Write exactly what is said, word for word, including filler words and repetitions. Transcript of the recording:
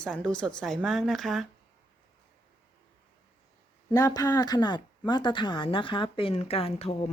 สันดูสดใสมากนะคะ หน้าผ้าขนาดมาตรฐานนะคะ เป็นการทอ